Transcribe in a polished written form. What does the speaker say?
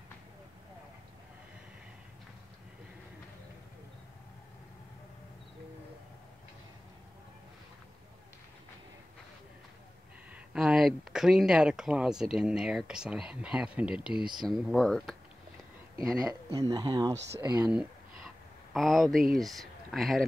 I cleaned out a closet in there because I am having to do some work in it, in the house, and all these, I had a